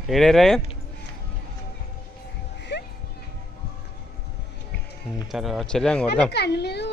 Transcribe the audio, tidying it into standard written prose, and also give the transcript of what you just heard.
ఏడే రాయన్? సరే, చెల్లి కొడదాం.